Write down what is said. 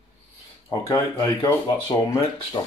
Okay, there you go, that's all mixed. I've